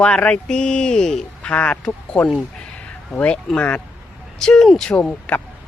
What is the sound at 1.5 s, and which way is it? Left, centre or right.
Speech, centre.